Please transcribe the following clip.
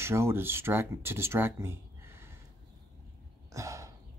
Show to distract me.